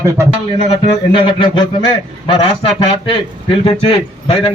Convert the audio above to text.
పరిస్థితులను ఎండగట్టడం కోసమే మా రాష్ట్ర పార్టీ పిలిపించి బహిరంగ.